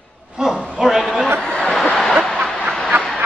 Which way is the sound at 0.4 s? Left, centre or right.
Centre.